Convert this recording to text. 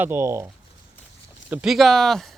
또 비가.